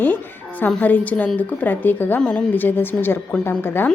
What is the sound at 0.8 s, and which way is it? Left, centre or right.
A woman's voice, left.